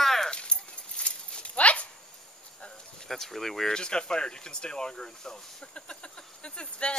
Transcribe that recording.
What? That's really weird. You just got fired. You can stay longer and film. This is